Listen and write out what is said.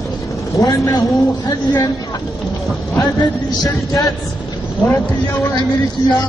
وأنه حاليا عدد من شركات أوروبية وأمريكية.